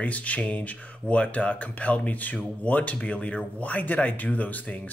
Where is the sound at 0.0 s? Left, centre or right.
Left.